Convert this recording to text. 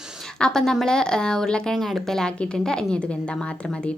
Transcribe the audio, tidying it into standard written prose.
അപ്പം നമ്മൾ ഉരുളക്കിഴങ്ങ് അടുപ്പിലാക്കിയിട്ടുണ്ട്. ഇനി അത് വെന്താൽ മാത്രം മതി.